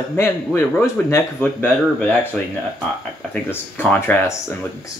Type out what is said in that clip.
Man, would a rosewood neck have looked better? But actually, no, I think this contrasts and looks